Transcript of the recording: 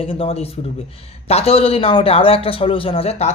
কিন্তু আমাদের স্পিড উঠবে। তাতেও যদি না ওঠে, আরও একটা সলিউশন আছে।